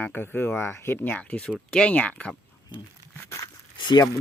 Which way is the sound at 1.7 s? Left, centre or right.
Centre.